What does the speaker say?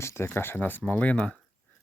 Бачите, яка ще у нас малина.